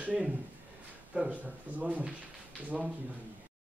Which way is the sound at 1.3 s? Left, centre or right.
Right.